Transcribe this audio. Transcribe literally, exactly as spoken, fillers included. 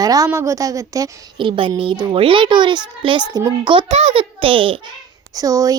ಆರಾಮಾಗಿ ಗೊತ್ತಾಗುತ್ತೆ. ಇಲ್ಲಿ ಬನ್ನಿ, ಇದು ಒಳ್ಳೆ ಟೂರಿಸ್ಟ್ ಪ್ಲೇಸ್, ನಿಮಗೆ ಗೊತ್ತಾಗುತ್ತೆ. ಸೊ.